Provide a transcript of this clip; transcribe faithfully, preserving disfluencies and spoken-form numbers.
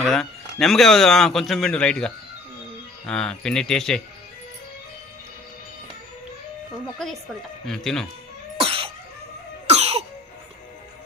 కదా నిమ్మకాయ ఆ, కొంచెం పిండు లైట్గా. ఆ, పిండి టేస్ట్ చేయి. ఒక ముక్క తీసుకుంటా. ఉమ్, తిను.